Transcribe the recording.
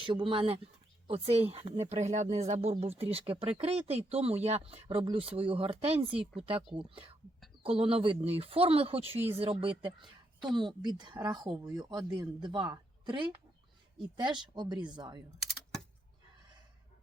Щоб у мене оцей неприглядний забор був трішки прикритий, тому я роблю свою гортензійку таку колоновидної форми, хочу її зробити. Тому відраховую 1, 2, 3 і теж обрізаю.